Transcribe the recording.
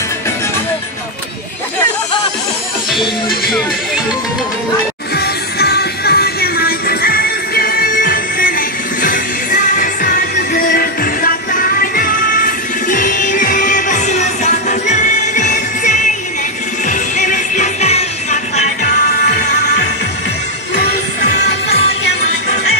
Mustafa Kemal, özgürlük demek, güzel şarkıdır dudaklarda. Yine başımıza nöbette yine, çeşmemiz bizden uzaklarda. Mustafa Kemal.